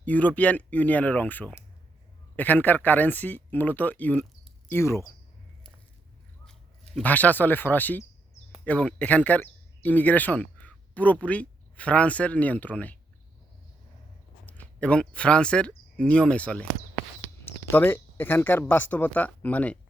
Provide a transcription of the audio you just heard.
European ইউনিয়নের অংশ। এখানকার কারেন্সি মূলত ইউরো। ভাষা চলে ফরাসি এবং এখানকার ইমিগ্রেশন পুরোপুরি ফ্রান্সের নিয়ন্ত্রণে এবং ফ্রান্সের নিয়মে চলে। তবে এখানকার বাস্তবতা মানে।